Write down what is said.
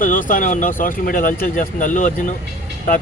చూస్తానే ఉన్నావు, సోషల్ మీడియాలో హల్చల్ చేస్తుంది అల్లు అర్జున్.